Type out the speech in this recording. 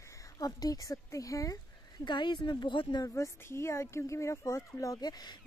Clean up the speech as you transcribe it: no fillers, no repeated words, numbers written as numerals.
आप देख सकते हैं गाइस, मैं बहुत नर्वस थी क्योंकि मेरा फर्स्ट व्लॉग है।